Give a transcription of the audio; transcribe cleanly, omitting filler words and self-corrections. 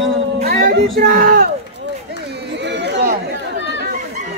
Ayo, Ditra!